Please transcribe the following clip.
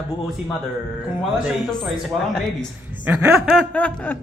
Buo si Mother. Kung wala siyang tortoise, walang babies.